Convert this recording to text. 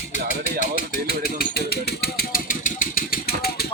ಇದು ಆಲ್ರೆಡಿ ಯಾವಾಗಲೂ ಡೈಲಿ ಹೊಡೆದು ಗಾಡಿ.